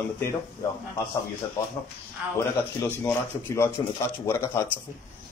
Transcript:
የምትሄደው። ያው ሀሳብ እየሰጧት ነው። ወረቀት ኪሎ ሲኖራችሁ ኪሎአችሁን እቃችሁ ወረቀት አጽፉ።